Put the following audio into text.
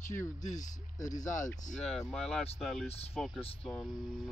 Achieve these results? Yeah, my lifestyle is focused on